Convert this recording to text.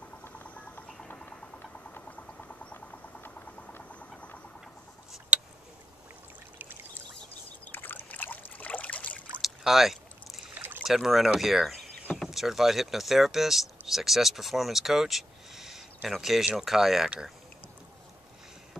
Hi, Ted Moreno here, certified hypnotherapist, success performance coach, and occasional kayaker.